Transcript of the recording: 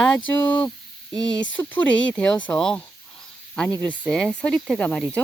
아주 이 수풀이 되어서, 아니 글쎄 서리태가 말이죠.